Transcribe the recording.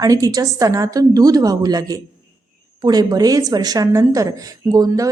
आणि तिच्या स्तनातून दूध वाहू लागे. पुढे बरेच वर्षांनंतर.